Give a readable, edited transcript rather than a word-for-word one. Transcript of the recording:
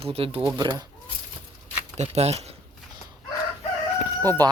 Буде добре. Тепер. Побачимо.